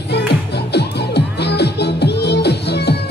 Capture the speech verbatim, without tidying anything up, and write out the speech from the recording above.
(no speech)